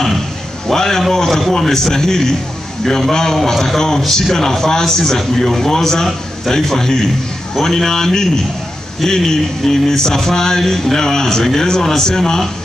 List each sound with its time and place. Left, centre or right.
0.7 s a man's voice: centre